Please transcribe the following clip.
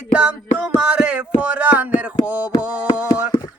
দিতাম তোমারে ফরানের খবর।